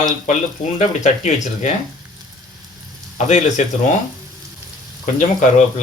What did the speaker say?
4 பல்லு பூண்டை அப்படி தட்டி வச்சுருக்கேன், அதை இதில் சேர்த்துருவோம். கொஞ்சமாக கருவேப்பிலை.